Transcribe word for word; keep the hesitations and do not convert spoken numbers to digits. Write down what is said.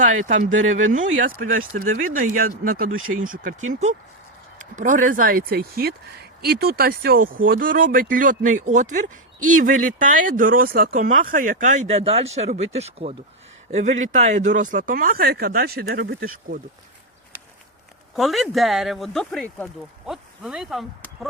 Там деревину, я сподіваюся, що це буде видно, і я накладу ще іншу картинку. Прорізає цей хід, і тут з цього ходу робить льотний отвір і вилітає доросла комаха, яка йде далі робити шкоду. Вилітає доросла комаха, яка далі йде робити шкоду. Коли дерево, до прикладу, от вони там.